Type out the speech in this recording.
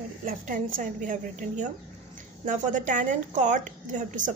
Left hand side we have written here. Now for the tan and cot, we have to